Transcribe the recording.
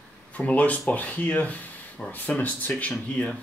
From a low spot here, or a thinnest section here,